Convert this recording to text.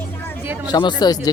সমস্ত।